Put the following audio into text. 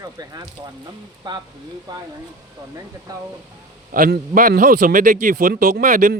ไปหาสอนน้ำปลาผือปลาหยังสอนแมงจะเตา อันบ้านเฮาสมัยแต่กี้ฝนตกมาเดือน